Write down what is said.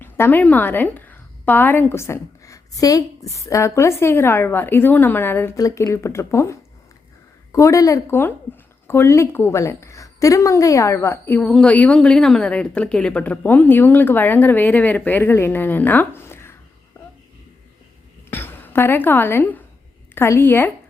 தமிழ்மாறன், பாரங்குசன். குலசேகர ஆழ்வார், இதுவும் நம்ம நிறைய இடத்துல கேள்விப்பட்டிருப்போம். கூடலர்கோன், கொல்லி கூவலன். திருமங்கை ஆழ்வார், இவங்களையும் நம்ம நிறைய இடத்துல கேள்விப்பட்டிருப்போம். இவங்களுக்கு வழங்குற வேறு வேறு பெயர்கள் என்னென்னா பரகாலன், கலியர்,